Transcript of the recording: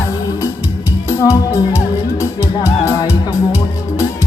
น้องเอ๋ยอย่าได้กังวล